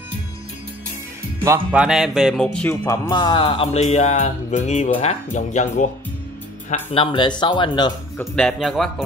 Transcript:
Vâng, và anh em về một siêu phẩm âm ly vừa nghi vừa hát dòng dân của 506N cực đẹp nha các bác. Con.